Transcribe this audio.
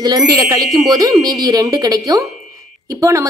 இதுலேருந்து இதை கழிக்கும் போது மீதி 2 கிடைக்கும். இப்போ நம்ம